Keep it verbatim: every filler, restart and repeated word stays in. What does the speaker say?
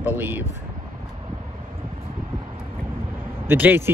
Believe. The J C.